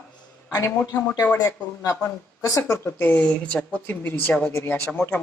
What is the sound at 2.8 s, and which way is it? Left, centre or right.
Speech, left.